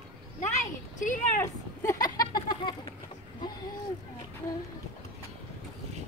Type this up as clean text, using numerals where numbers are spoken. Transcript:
Nay! Cheers!